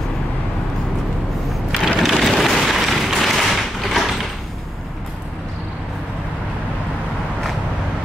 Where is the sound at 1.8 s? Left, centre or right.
Centre.